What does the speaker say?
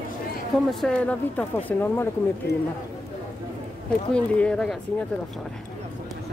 Come se la vita fosse normale come prima. E quindi ragazzi, niente da fare.